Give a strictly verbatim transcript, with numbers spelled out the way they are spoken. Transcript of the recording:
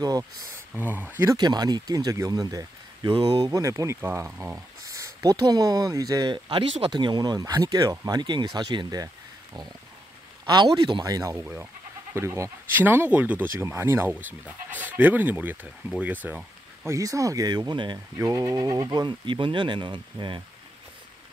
어, 이렇게 많이 낀 적이 없는데 요번에 보니까 어, 보통은 이제 아리수 같은 경우는 많이 껴요. 많이 낀 게 사실인데 어, 아오리도 많이 나오고요. 그리고 시나노 골드도 지금 많이 나오고 있습니다. 왜 그런지 모르겠어요. 모르겠어요. 어, 이상하게 요번에 요번 이번 년에는 예,